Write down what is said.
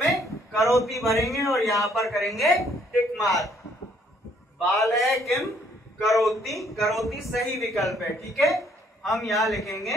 में करोति भरेंगे और यहाँ पर करेंगे टिक मार्क। बालः किम करोति, करोति सही विकल्प है, ठीक है। हम यहाँ लिखेंगे।